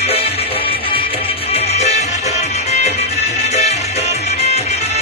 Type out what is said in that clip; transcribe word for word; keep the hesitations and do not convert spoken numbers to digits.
(no speech)